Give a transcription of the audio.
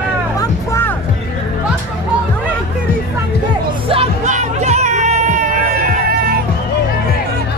Fuck Trump. Fuck the police. Suck my dick!